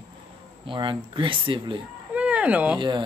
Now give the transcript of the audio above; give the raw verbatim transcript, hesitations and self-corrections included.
More aggressively. I don't know. Yeah.